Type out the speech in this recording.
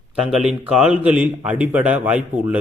தங்களின் கால்களில் அடிபட வாய்ப்பு உள்ளது.